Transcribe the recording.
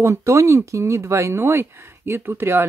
Он тоненький, не двойной, и тут реально.